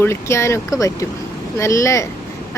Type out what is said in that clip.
കുളിക്കാനൊക്കെ പറ്റും. നല്ല.